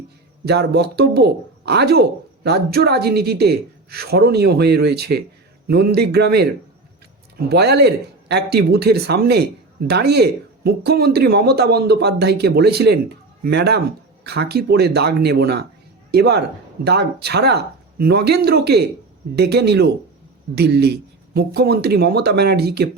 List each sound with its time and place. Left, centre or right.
0.4 s a man's voice: right